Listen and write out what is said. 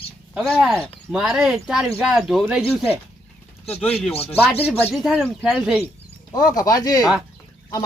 હવે મારે 4 વીઘા ધોવરાઈ ગયું છે. તો જોઈ લેવો તો. બાજરી બધી છે ને ફેલ થઈ. ઓ કપાજી. હા. આ.